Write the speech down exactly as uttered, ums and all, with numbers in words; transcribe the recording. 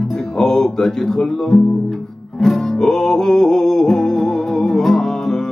Ik hoop dat je het gelooft. Oh, oh, oh, Anne.